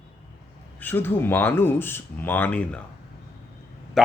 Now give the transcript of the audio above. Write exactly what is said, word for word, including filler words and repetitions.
শুধু মানুষ মানে না।